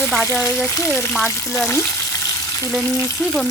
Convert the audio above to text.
ভাজা হয়ে গেছে, এবার মাছগুলো আমি তুলে নিয়েছি।